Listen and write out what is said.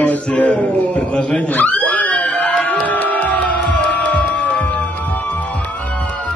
Предложение.